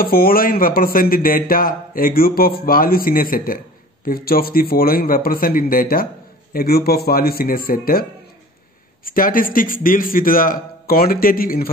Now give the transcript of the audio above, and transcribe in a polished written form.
Following represent data, a group of values in a set? Which of the following represent in data, a group of values in a set? Statistics deals with the quantitative information.